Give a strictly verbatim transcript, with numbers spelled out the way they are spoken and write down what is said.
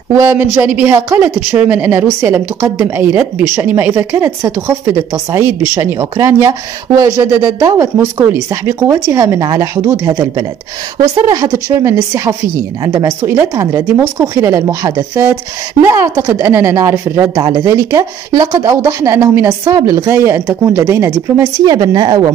ومن جانبها قالت تشيرمان أن روسيا لم تقدم أي رد بشأن ما إذا كانت ستخفض التصعيد بشأن أوكرانيا، وجددت دعوة موسكو لسحب قواتها من على حدود هذا البلد. وصرحت تشيرمان للصحفيين عندما سئلت عن رد موسكو خلال المحادثات: لا أعتقد أننا نعرف الرد على ذلك، لقد أوضحنا أنه من الصعب للغاية أن تكون لدينا دبلوماسية بناءة.